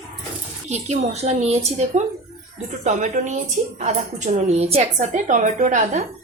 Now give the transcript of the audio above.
কি কি মশলা নিয়েছি দেখুন, দুটো টমেটো নিয়েছি, আদা কুচনো নিয়েছি, একসাথে টমেটোর আদা।